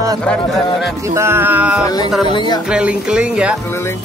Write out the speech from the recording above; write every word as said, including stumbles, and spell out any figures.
Keren, keren, keren. Kita putar keliling-keliling ya. Keliling.